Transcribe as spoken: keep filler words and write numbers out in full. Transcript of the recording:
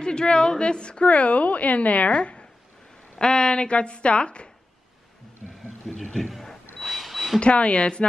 To drill this screw in there, and it got stuck. What did you do? I'm telling you, it's not.